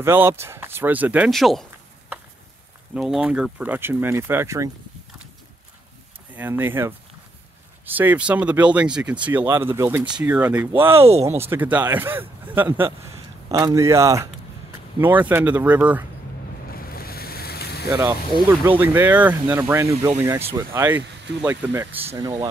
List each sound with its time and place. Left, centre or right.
0.0 s speech: centre
6.3 s speech: centre
16.7 s boat: left
17.8 s speech: centre